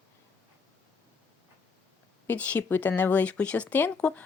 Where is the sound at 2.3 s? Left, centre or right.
Left.